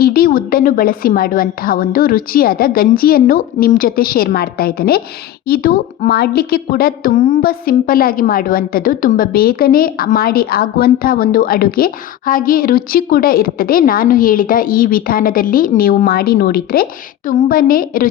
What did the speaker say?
ಇಡೀ ಉದ್ದನ್ನು ಬಳಸಿ ಮಾಡುವಂತಹ ಒಂದು ರುಚಿಯಾದ ಗಂಜಿಯನ್ನು ನಿಮ್ಮ ಜೊತೆ ಶೇರ್ ಮಾಡ್ತಾ ಇದ್ದೇನೆ. ಇದು ಮಾಡಲಿಕ್ಕೆ ಕೂಡ ತುಂಬ ಸಿಂಪಲಾಗಿ ಮಾಡುವಂಥದ್ದು, ತುಂಬ ಬೇಗನೆ ಮಾಡಿ ಆಗುವಂಥ ಒಂದು ಅಡುಗೆ, ಹಾಗೆ ರುಚಿ ಕೂಡ ಇರ್ತದೆ. ನಾನು ಹೇಳಿದ ಈ ವಿಧಾನದಲ್ಲಿ ನೀವು ಮಾಡಿ ನೋಡಿದರೆ ತುಂಬಾ.